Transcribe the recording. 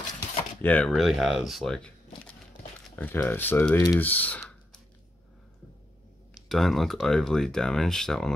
Yeah, it really has. Like, okay, so these don't look overly damaged. That one